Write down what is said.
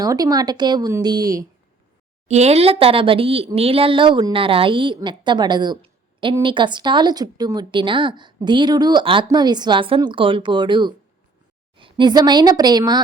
నోటి మాటకే ఉంది. ఏళ్ల తరబడి నీళ్ళల్లో ఉన్న రాయి మెత్తబడదు. ఎన్ని కష్టాలు చుట్టుముట్టినా ధీరుడు ఆత్మవిశ్వాసం కోల్పోడు. నిజమైన ప్రేమ.